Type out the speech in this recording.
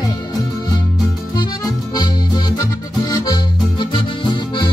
(no speech)